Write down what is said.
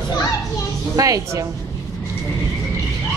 Хайдинг.